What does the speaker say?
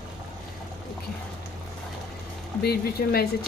देखिए बीच बीच में मैं इसे।